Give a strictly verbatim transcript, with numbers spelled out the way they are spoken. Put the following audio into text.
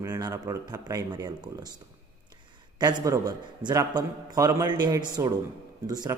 मिळणारा प्रॉडक्ट हा primary alcohol असतो. त्याचबरोबर जर आपण फॉर्मल्डिहाईड सोडून दुसरा.